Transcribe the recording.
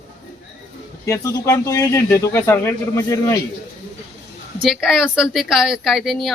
त्याचं दुकान, तो एजंट आहे, तो काय सरकारी कर्मचारी नाही. जे काय असेल ते कायद्याने.